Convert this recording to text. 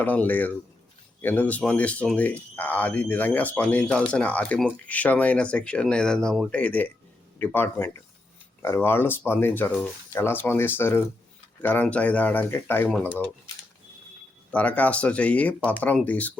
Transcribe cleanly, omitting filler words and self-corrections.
లేదు. ఎందుకు స్పందిస్తుంది? అది నిజంగా స్పందించాల్సిన అతి ముఖ్యమైన సెక్షన్ ఏదైనా ఉంటే ఇదే డిపార్ట్మెంట్. మరి వాళ్ళు స్పందించరు. ఎలా స్పందిస్తారు? గరం చాయ్ తాగడానికి టైం ఉండదు. దరఖాస్తు చెయ్యి, పత్రం తీసుకో.